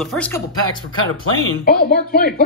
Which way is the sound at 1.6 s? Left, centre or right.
Left.